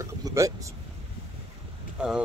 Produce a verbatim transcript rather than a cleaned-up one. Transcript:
A couple of bits. Um,